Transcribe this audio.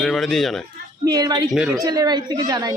ছেলের বাড়ি দিয়ে জানায়? মেয়ের বাড়ি থেকে, ছেলের বাড়ি থেকে জানাই।